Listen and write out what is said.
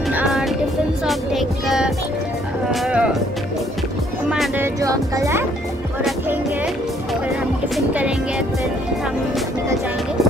Tiffin shop देखकर हमारे जो अंकल है वो रखेंगे, फिर हम टिफ़िन करेंगे, फिर हम निकल जाएंगे।